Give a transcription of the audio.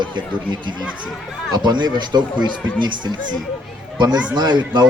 Як дурні ті вівці, а пани виштовхують з-під ніг стільці. Пани знають на.